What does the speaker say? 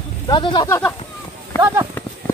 जा जा जा जा जा।